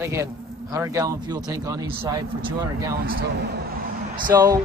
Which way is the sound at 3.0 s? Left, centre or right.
Right.